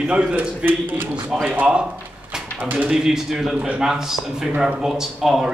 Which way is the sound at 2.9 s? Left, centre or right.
Centre.